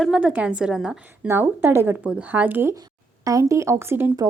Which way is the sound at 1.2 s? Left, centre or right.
Right.